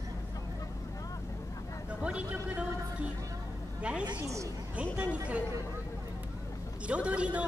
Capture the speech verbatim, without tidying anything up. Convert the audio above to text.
上り曲堂付き八重神変化肉彩りの。